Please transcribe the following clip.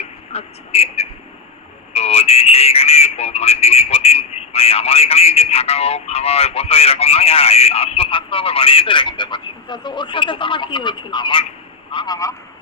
আচ্ছা। ঠিক আছে। তো যে সে এখানে মানে দিনের পর দিন, মানে আমার এখানে যে থাকা ও খাওয়া বসা এরকম নয়, হ্যাঁ, আসতো থাকতো আবার বাড়ি যেত, এরকম ব্যাপার ছিল। আচ্ছা, তো ওর সাথে তোমার কি হয়েছিল? আমার, হ্যাঁ হ্যাঁ হ্যাঁ।